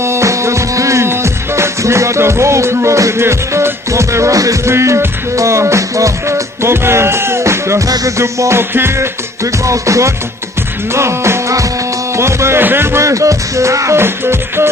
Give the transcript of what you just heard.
Yes, indeed. We got the whole crew up in here. My man Ronnie T, my man, the Hacker Jamal Kid, Big Boss Cut, my man Henry.